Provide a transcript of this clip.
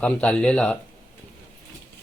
काम चाललेला.